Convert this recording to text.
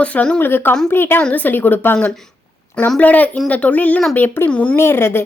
கோர்ஸில் வந்து உங்களுக்கு கம்ப்ளீட்டாக வந்து சொல்லிக் கொடுப்பாங்க. நம்மளோட இந்த தொழிலில் நம்ம எப்படி முன்னேறுறது.